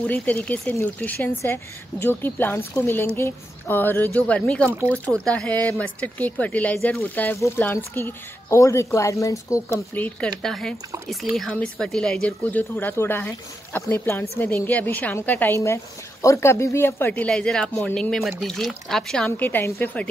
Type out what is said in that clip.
पूरी तरीके से न्यूट्रिशंस है जो कि प्लांट्स को मिलेंगे। और जो वर्मी कंपोस्ट होता है, mustard cake fertiliser होता है, वो प्लांट्स की ऑल रिक्वायरमेंट्स को कंप्लीट करता है। इसलिए हम इस फर्टिलाइज़र को जो थोड़ा थोड़ा है अपने प्लांट्स में देंगे। अभी शाम का टाइम है और कभी भी अब फर्टिलाइज़र आप मॉर्निंग में मत दीजिए, आप शाम के टाइम पे।